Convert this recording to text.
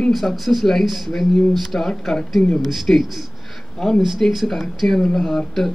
Success lies when you start correcting your mistakes. ആ mistakes correct ചെയ്യാനുള്ള heart.